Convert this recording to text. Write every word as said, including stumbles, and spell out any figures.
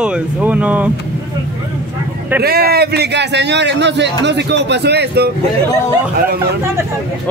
Dos, uno. Réplica, señores, no sé, no sé cómo pasó esto.